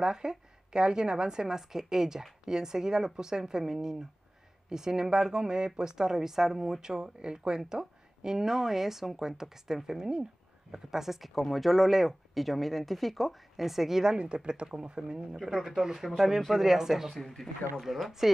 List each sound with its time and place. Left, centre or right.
0.0 s speech: centre
14.1 s speech: right
17.1 s speech: centre